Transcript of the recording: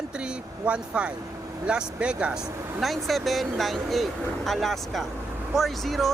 315, Las Vegas 9798, Alaska 40.